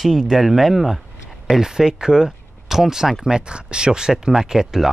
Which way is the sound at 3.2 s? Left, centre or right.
Right.